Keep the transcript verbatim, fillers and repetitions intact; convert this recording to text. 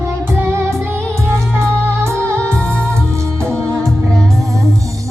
ยแปลเปลี่ยนตามความรักฉัน